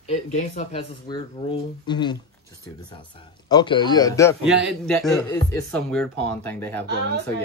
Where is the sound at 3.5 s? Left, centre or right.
Centre.